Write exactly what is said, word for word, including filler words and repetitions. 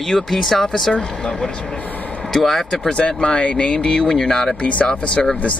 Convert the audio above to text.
You a peace officer? No, what is your name? Do I have to present my name to you when you're not a peace officer of the